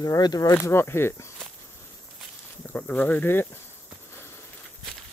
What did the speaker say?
The road's right here. I've got the road here.